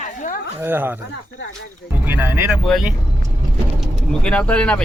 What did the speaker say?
એ હારે મૂકીને આવે નહીં રે બુઆજી, મૂકીને આવતા રહી ના.